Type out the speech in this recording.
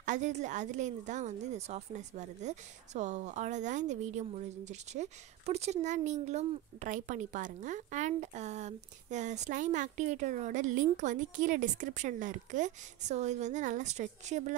அதுலேருந்து தான் வந்து இந்த சாஃப்ட்னஸ் வருது. ஸோ அவ்வளோதான், இந்த வீடியோ முடிஞ்சிருச்சு. பிடிச்சிருந்தா நீங்களும் ட்ரை பண்ணி பாருங்கள். அண்ட் ஸ்லைம் ஆக்டிவேட்டரோட லிங்க் வந்து கீழே டிஸ்கிரிப்ஷனில் இருக்குது. ஸோ இது வந்து நல்லா ஸ்ட்ரெச்சபிளாக.